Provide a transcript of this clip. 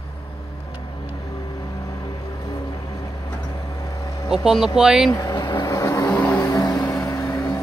Up on the plane.